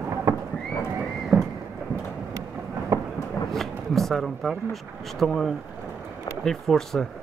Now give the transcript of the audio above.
Começaram tarde, mas estão em força.